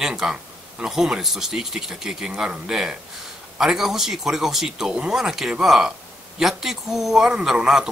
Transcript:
年間ホームレスとして生きてきた経験があるんで、あれが欲しいこれが欲しいと思わなければやっていく方法はあるんだろうなと。